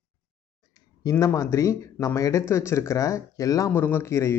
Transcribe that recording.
இந்த மாதிரி நம்ம எடுத்து வச்சிருக்கிற எல்லா முருங்கைக்கீரையையும்.